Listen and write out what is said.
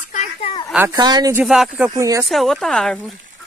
A carne de vaca que eu conheço é outra árvore.